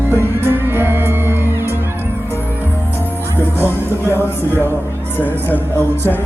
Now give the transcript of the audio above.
ไปได้ไง ก็คงต้องยอมสยองเธอทำเอาใจ